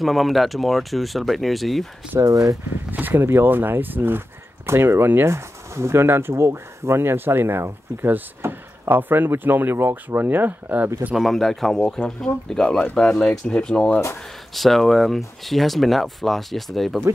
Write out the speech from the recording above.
My mum and dad tomorrow to celebrate New Year's Eve, so she's gonna be all nice and playing with Ronja. We're going down to walk Ronja and Sally now because our friend, which normally walks Ronja, because my mum and dad can't walk her, they got like bad legs and hips and all that. So she hasn't been out last yesterday, but we